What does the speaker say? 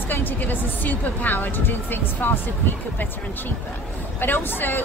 It's going to give us a superpower to do things faster, quicker, better and cheaper. But also